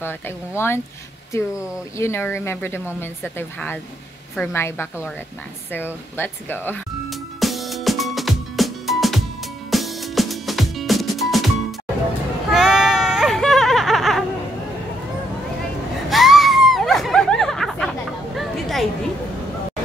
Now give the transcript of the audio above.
But I want to, you know, remember the moments that I've had for my baccalaureate mass. So let's go. Need ID?